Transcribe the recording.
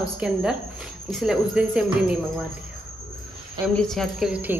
उसके अंदर, इसलिए उस दिन से इमली नहीं मंगवाती। इमली सेहत के लिए ठीक।